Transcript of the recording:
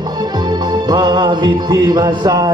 Ma vitti massari.